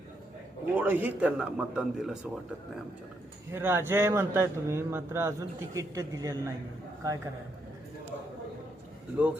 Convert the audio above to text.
कोणही त्यांना मतदान दिलं असं वाटत नाही आमच्याकडे. हे राजा आहे म्हणताय तुम्ही, मात्र अजून तिकीट दिलेलं नाही, काय करायला? लोक.